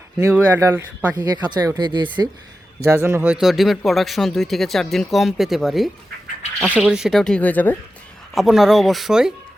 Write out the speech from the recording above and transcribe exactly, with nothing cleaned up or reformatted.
New adult পাখিকে খাঁচায় উঠিয়ে দিয়েছি, যার জন্য হয়তো ডিমের প্রোডাকশন দুই থেকে চার দিন কম পেতে পারি। আশা করি সেটাও ঠিক হয়ে যাবে। আপনারা অবশ্যই।